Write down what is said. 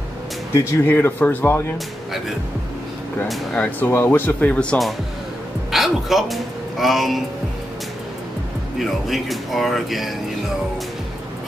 Did you hear the first volume? I did. Okay. All right. So, what's your favorite song? I have a couple. You know, Linkin Park and, you know,